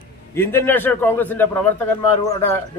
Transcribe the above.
Indian national കോൺഗ്രസിന്റെ പ്രവർത്തകന്മാരുടെ.